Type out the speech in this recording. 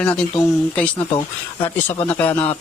Natin tong case na to at isa pa na kaya na.